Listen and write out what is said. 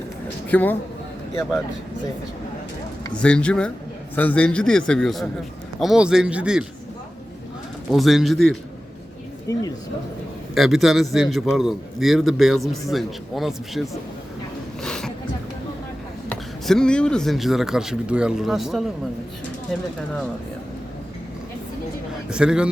Kim o? Yabancı, zenci. Zenci mi? Sen zenci diye seviyorsundur. Ama o zenci değil. O zenci değil. İngiliz. Bir tanesi zenci pardon. Diğeri de beyazımsı zenci. O nasıl bir şeyse. Senin niye böyle zencilere karşı bir duyarlılığın var? Hastalığım var benim. Hem de fena var ya. Seni.